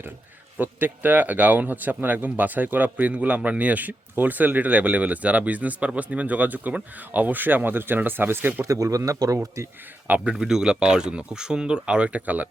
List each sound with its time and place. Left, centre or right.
0.6 s speech: right
8.6 s a man's voice: right
10.3 s speech: centre; by 12.5 s right